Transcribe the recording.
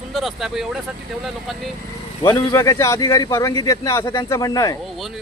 सुंदर रस्ता आहे, पण एवढ्यासाठी ठेवला लोकांनी. वन विभागाचे अधिकारी परवानगी देत नाही असं त्यांचं म्हणणं आहे. अहो, वन.